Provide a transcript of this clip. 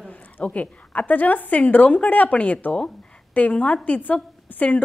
Okay, आता जेव्हा सिंड्रोमकडे आपण येतो तेव्हा तिचं सिंड्रोम.